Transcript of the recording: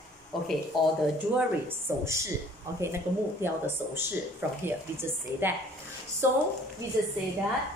Okay, or the jewelry 首饰， okay, 那个木雕的首饰。From here, we just say that. So we just say that.